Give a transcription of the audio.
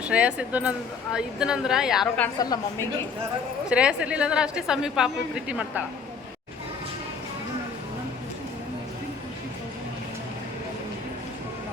ಶ್ರೇಯಸ್ ಇದ್ದನಂದ್ರ ಯಾರೂ ಕಾಣಿಸಲ್ಲ ಮಮ್ಮಿಗೆ. ಶ್ರೇಯಸ್ ಇರ್ಲಿಲ್ಲ ಅಂದ್ರೆ ಅಷ್ಟೇ ಸಮೀಪ ಪಾಪ ಪ್ರೀತಿ ಮಾಡ್ತಾಳ.